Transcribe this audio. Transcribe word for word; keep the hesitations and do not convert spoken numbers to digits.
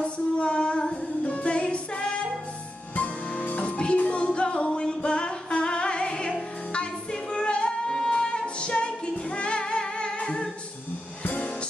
Also on the faces of people going by, I see friends shaking hands.